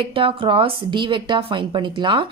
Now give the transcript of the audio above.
Vector cross D vector find பண்ணிக்கலாம்.